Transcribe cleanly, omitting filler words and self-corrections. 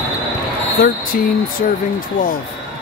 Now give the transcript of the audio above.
13 serving 12.